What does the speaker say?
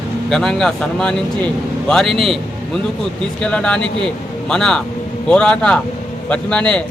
ఘనంగా సన్మానించి వారిని ముందుకు తీసుకెళ్లడానికి మన పోరాట పటిమనే.